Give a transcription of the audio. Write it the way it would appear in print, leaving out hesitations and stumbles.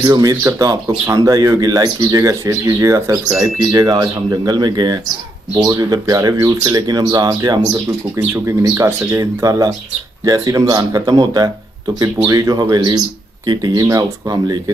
उम्मीद करता हूँ आपको पसंद आई होगी। लाइक कीजिएगा, शेयर कीजिएगा, सब्सक्राइब कीजिएगा। आज हम जंगल में गए हैं, बहुत ही उधर प्यारे व्यूज़ थे, लेकिन रमज़ान थे, हम उधर कोई कुकिंग शुकिंग नहीं कर सके। इंशाअल्लाह जैसे ही रमज़ान ख़त्म होता है तो फिर पूरी जो हवेली की टीम है उसको हम लेके।